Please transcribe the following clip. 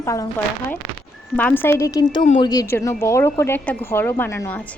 পালন করা হয়। বাম সাইডে কিন্তু মুরগির জন্য বড় করে একটা ঘরও বানানো আছে।